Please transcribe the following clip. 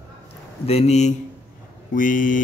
Then we